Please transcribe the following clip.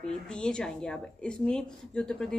दिए जाएंगे। अब इसमें जो उत्तर प्रदेश।